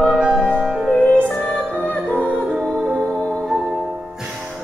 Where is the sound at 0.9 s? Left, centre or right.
Left.